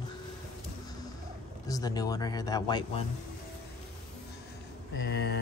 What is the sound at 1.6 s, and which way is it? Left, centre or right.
Speech, centre.